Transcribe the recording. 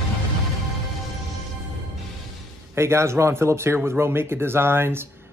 Hey guys, Ron Phillips here with Romeka Designs.